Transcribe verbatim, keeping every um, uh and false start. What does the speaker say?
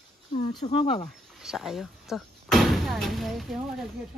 嗯，吃黄瓜吧。啥哟？走。下应该行，我这别吃。